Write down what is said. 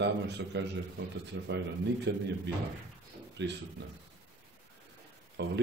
Tama, što kaže otac Rafaelo, nikad nije bila prisutna.